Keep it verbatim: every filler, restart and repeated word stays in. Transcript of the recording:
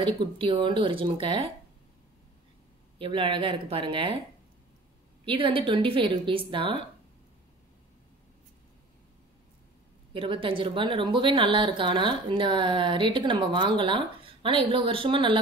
மாதிரி குட்டியோண்டு ஒரு ஜிமுக்கை எவ்வளோ அழகாக இருக்குது பாருங்கள். இது வந்து twenty five rupees தான், இருபத்தஞ்சு ரூபான்னு ரொம்பவே நல்லா இருக்கு. ஆனால் இந்த ரேட்டுக்கு நம்ம வாங்கலாம். ஆனால் இவ்வளோ வருஷமாக நல்லா.